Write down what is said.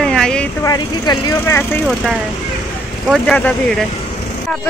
यहाँ ये इतवारी की गलियों में ऐसे ही होता है, बहुत ज़्यादा भीड़ है। यहाँ पे।